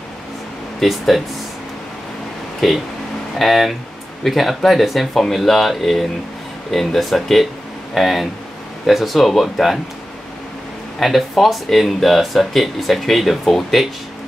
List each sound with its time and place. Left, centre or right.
0.7 s speech: centre
2.6 s speech: centre
11.0 s speech: centre